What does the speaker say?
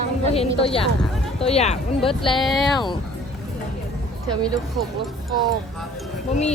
มันบ่เห็นตัวอย่าง ตัวอย่างมันเบิดแล้ว เถื่อมีลูกโฟกลูกโฟก บ่มี